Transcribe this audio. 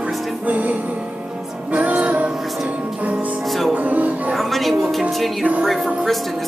Kristen? Kristen. So, how many will continue to pray for Kristen this